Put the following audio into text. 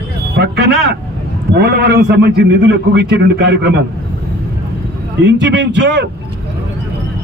పక్కన పోలవరం సంబంధించి నిధులు ఎక్కువగా ఇచ్చేటువంటి కార్యక్రమం. ఇంచుమించు.